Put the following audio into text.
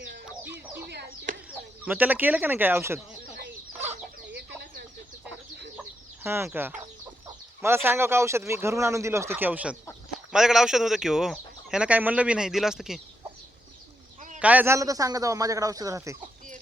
मग त्याला केलं का नाही काय औषध? हां का? मला सांगा का औषध, मी घरून आणून दिलं असतं की औषध. माझ्याकडे औषध होतं की हो. ह्यांना काय म्हणलं बी नाही, दिलं असतं की. काय झालं तर सांगा जावा, माझ्याकडे औषध राहते.